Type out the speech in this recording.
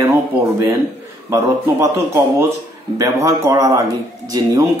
কেন পরবেন বা রত্নপাথর কবচ ব্যবহার করার আগে যে নিয়ম।